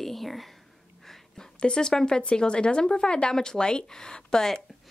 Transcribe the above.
Here. This is from Fred Segal's. It doesn't provide that much light, but